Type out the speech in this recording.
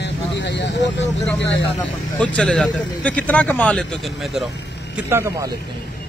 खुद चले जाते हैं। तो कितना कमा लेते हो दिन में इधर आओ, कितना कमा लेते हैं?